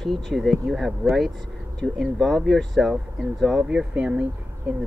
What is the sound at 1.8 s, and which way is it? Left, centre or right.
Speech, centre.